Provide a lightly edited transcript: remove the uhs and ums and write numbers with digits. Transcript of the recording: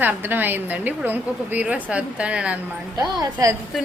సర్దడం అయిందండి. ఇప్పుడు ఇంకొక బీరువా సర్దుతాను అనమాట. సర్దుతూ.